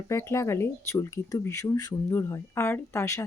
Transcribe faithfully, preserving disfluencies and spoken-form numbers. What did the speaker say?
Pack লাগালে চুল কিন্তু ভীষণ সুন্দর হয়। আর তার সাথে।